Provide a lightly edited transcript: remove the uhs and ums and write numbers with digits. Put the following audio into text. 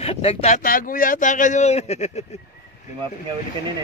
Nagtatago yata kayo. Lumapit nga ulit kanina.